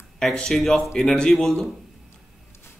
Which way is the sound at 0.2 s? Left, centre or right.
Centre.